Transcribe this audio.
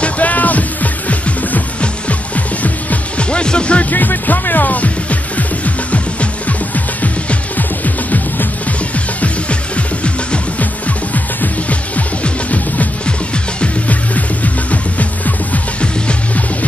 It down. Whistle crew, keep it coming on.